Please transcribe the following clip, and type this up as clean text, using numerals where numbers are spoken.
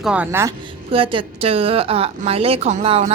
ก่อนนะ เพื่อจะเจอหมายเลขของเรานะ